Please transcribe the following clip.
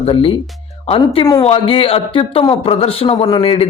ಅಂತಿಮವಾಗಿ ಅತ್ಯುತ್ತಮ ಪ್ರದರ್ಶನವನ್ನು ನೀಡಿದ.